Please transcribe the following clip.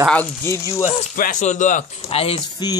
I'll give you a special look at his feet.